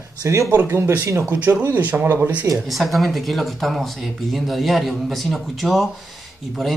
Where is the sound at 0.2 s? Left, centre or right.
Right.